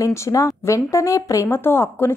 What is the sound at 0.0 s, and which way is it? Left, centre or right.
A woman's voice, left.